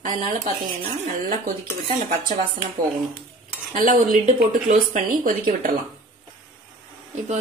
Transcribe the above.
அதனால பார்த்தீங்கன்னா நல்லா கொதிக்க விட்டு அந்த பச்சை வாசனை போகணும். நல்லா ஒரு லிட்டு போட்டு க்ளோஸ் பண்ணி கொதிக்க விட்டுறலாம். இப்போ.